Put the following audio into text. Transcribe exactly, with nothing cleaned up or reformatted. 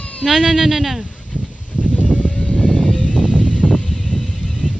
No, no, no, no, no.